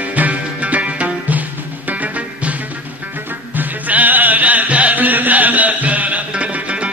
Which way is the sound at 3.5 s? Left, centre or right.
Right.